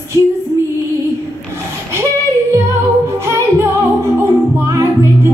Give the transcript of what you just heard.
Excuse me. Hello, hello, oh Margaret.